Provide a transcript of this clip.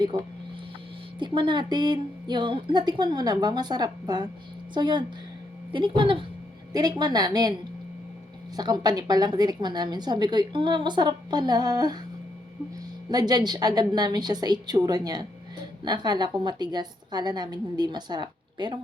Ko, "Tikman natin." Yung, "Natikman mo na ba? Masarap ba?" So, yun. Tinikman namin. Sa company pa lang, tinikman namin. Sabi ko, "Ah, masarap pala." Na-judge agad namin siya sa itsura niya. Na akala ko matigas. Akala namin hindi masarap. Pero